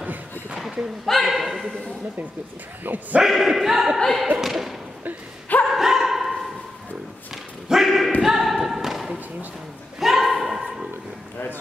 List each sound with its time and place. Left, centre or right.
1.0 s speech: centre
2.8 s speech: right
3.3 s speech: centre
4.4 s a sound: centre
5.7 s bow-wow: centre
7.7 s a sound: centre